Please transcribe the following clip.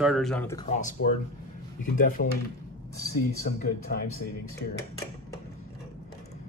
Starters onto the crossboard. You can definitely see some good time savings here.